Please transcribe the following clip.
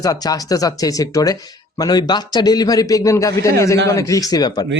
চাচ্ছে, আসতে চাচ্ছে এই সেক্টরে, মানে ওই বাচ্চা ডেলিভারি প্রেগনেন্ট গাভীটা নিয়ে যায় কিন্তু অনেক রিস্কি ব্যাপার।